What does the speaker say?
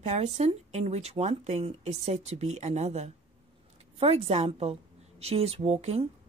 Comparison in which one thing is said to be another. For example, she is walking.